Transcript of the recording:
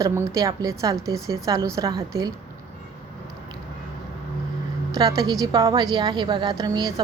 तर मग ते आपले चालतेच, हे चालूच राहतील. तर आता ही जी पावभाजी आहे बघा, तर मी याचा